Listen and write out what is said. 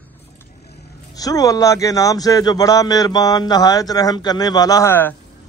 शुरू अल्लाह के नाम से जो बड़ा मेहरबान नहायत रहम करने वाला है।